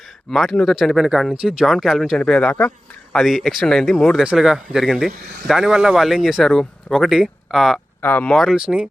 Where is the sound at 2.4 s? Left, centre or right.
Left.